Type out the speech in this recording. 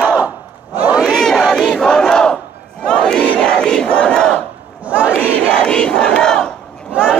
Bolivia dijo no. Bolivia dijo no. Bolivia dijo no.